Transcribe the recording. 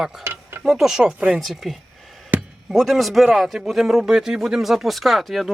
Так, ну то що, в принципі, будемо збирати, будемо робити і будемо запускати. Я думаю,